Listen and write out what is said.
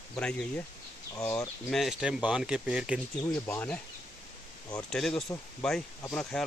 बनाई गई है। और मैं इस टाइम बान के पेड़ के नीचे हूँ, ये बान है। और चलिए दोस्तों, बाय, अपना ख्याल।